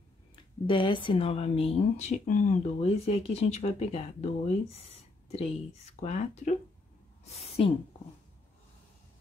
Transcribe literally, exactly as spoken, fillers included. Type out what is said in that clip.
Desce novamente, um, dois, e aqui a gente vai pegar dois, três, quatro, cinco.